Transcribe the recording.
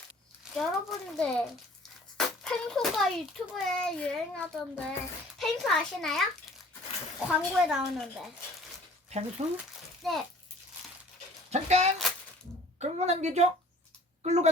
여러분들, 펭수가 유튜브에 유행하던데 펭수 아시나요? 광고에 나오는데. 펭수? 네. 잠깐! 그런 건 안 되죠? 끌로.